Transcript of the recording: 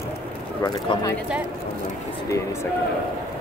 She's about to call me. What time is it? City any second now.